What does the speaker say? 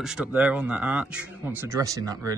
Touched up there on that arch, wants addressing that really.